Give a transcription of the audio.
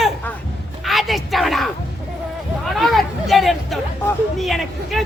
அதிர்ஷ்டவனா நானாக தேடி எடுத்தவன். நீ எனக்கு.